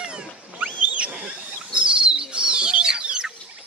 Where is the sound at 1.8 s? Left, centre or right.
Right.